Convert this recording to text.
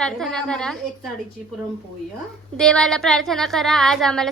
प्रार्थना करा. एक चाडीची पुरणपोळी हा. देवाला प्रार्थना करा आज आम्हाला.